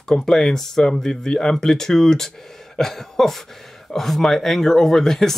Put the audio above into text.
Complaints. The amplitude of my anger over this.